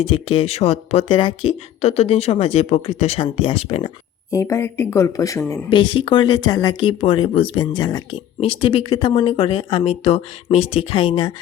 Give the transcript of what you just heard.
নিজেকে সৎ পথে রাখি, ততদিন সমাজে প্রকৃত শান্তি আসবে না। এবার একটি গল্প শুনেন। বেশি করলে চালাকি, পরে বুঝবেন জ্বালাকি। মিষ্টি বিক্রেতা মনে করে, আমি তো মিষ্টি খাই না।